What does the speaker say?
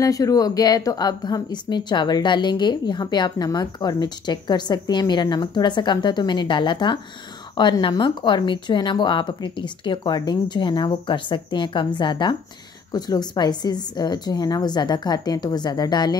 शुरू हो गया है तो अब हम इसमें चावल डालेंगे। यहाँ पे आप नमक और मिर्च चेक कर सकते हैं। मेरा नमक थोड़ा सा कम था तो मैंने डाला था, और नमक और मिर्च जो है ना वो आप अपने टेस्ट के अकॉर्डिंग जो है ना वो कर सकते हैं कम ज़्यादा। कुछ लोग स्पाइसेस जो है ना वो ज़्यादा खाते हैं तो वो ज़्यादा डालें।